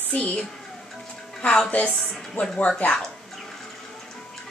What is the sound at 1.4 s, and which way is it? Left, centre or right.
Speech, centre.